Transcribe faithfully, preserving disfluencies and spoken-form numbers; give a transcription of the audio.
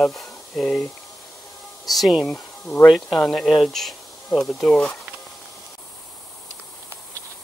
A seam right on the edge of a door.